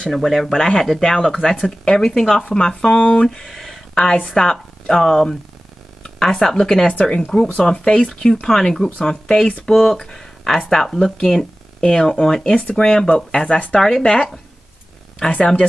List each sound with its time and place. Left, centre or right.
0.1 s speech: centre
3.3 s speech: centre
6.9 s speech: left
12.5 s speech: left